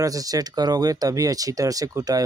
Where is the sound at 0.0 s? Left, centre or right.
Right.